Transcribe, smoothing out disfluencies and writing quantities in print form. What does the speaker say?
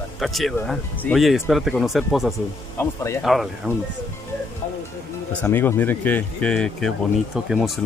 Está chido, ¿eh? Sí. Oye, espérate conocer Poza Azul. Vamos para allá. Órale, vámonos. Pues amigos, miren qué bonito, qué emocionante.